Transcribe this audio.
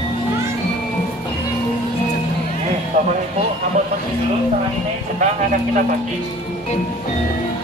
Bapak Ibu, ampun pergi dulu, setelah ini jenang akan kita bagi.